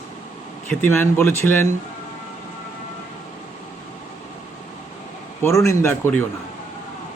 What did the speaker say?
খ্যাতিমান বলেছিলেন, পরনিন্দা করিও না।